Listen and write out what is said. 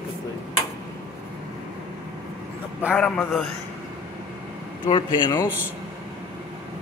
The bottom of the door panels.